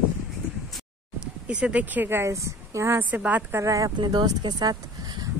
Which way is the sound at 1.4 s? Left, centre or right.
Centre.